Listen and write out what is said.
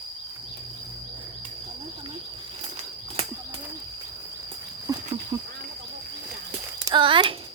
เอ้ย